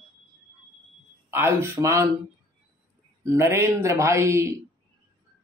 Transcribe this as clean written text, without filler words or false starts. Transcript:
Ayushman Narendra Bhai.